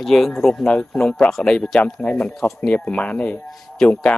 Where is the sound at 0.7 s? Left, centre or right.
Centre.